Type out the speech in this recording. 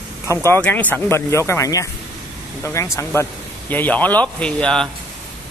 Không có gắn sẵn bình vô các bạn nha, không có gắn sẵn bình. Về vỏ lốp thì.